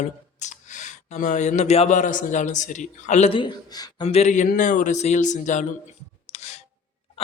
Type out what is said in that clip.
நம்ம என்ன வியாபாரம் செஞ்சாலும் சரி, அல்லது நம்ம வேறு என்ன ஒரு செயல் செஞ்சாலும்.